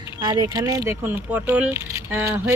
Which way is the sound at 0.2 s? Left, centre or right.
Centre.